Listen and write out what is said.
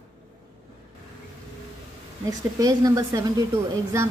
Next page number 72 example.